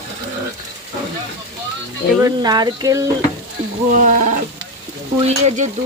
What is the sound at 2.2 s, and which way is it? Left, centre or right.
Speech, centre.